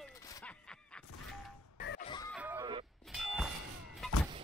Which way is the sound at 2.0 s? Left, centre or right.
Centre.